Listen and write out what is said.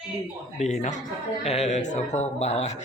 ดีเนาะเออสะโพกเบาอ่ะ